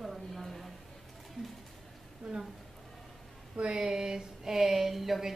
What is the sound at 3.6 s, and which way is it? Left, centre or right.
Speech, right.